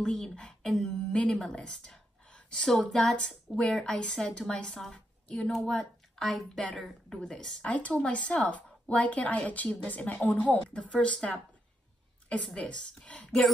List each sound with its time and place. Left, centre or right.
0.0 s a woman's voice: centre
0.8 s a woman's voice: left
2.2 s a sound: centre
3.1 s a woman's voice: centre
4.9 s a sound: left
5.5 s a woman's voice: centre
7.2 s a woman's voice: centre
7.6 s a woman's voice: left
12.5 s a woman's voice: left